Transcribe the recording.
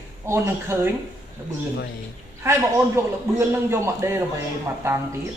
អូននឹងឃើញល្បឿន ហើយបើអូនយកល្បឿននឹងយកមកដេរីវេមកតាំងទៀត។